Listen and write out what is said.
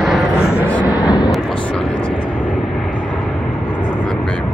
Упасся летит.